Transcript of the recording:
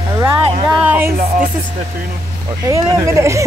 Alright guys, this is really.